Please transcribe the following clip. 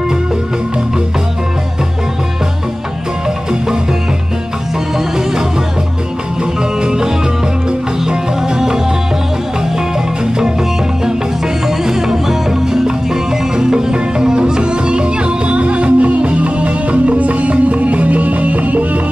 (no speech)